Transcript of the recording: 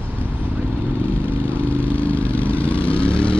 (no speech)